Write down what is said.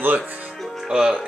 Look.